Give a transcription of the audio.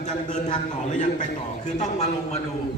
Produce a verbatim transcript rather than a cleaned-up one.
จะเดินทางต่อหรือยังไปต่อ คือต้องมาลงมาดู